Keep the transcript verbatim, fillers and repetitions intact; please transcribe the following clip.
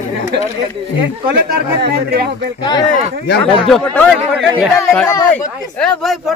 कोले तारखे नहीं। ए भाई।